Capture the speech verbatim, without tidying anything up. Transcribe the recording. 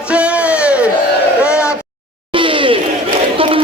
আছে। তুমি।